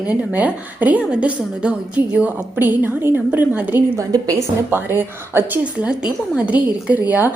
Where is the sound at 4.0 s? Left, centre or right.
Right.